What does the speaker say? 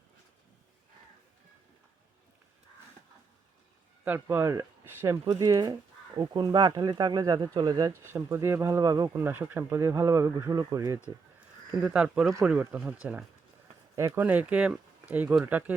তারপর শ্যাম্পু দিয়ে উকুন বা আঠালি থাকলে যাতে চলে যায়, শ্যাম্পু দিয়ে ভালোভাবে, উকুননাশক শ্যাম্পু দিয়ে ভালোভাবে গোসলও করিয়েছে, কিন্তু তারপরেও পরিবর্তন হচ্ছে না। এখন একে, এই গরুটাকে।